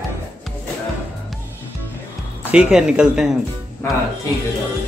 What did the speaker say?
ठीक है, निकलते हैं। हाँ ठीक है।